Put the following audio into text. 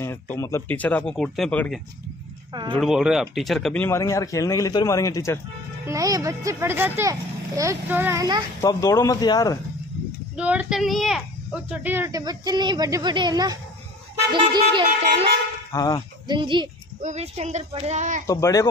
तो मतलब टीचर आपको कूटते हैं पकड़ के? हाँ। झूठ बोल रहे हैं आप, टीचर कभी नहीं मारेंगे यार, खेलने के लिए तो नहीं मारेंगे टीचर। नहीं, बच्चे पड़ जाते हैं, एक थोड़ा है ना। तो आप दौड़ो मत यार। दौड़ते नहीं है वो, छोटे छोटे बच्चे नहीं, बड़े बड़े है ना, जंजीर खेलते हैं ना। हाँ। जंजीर वो भी इसके अंदर पड़ रहा है। तो बड़े को।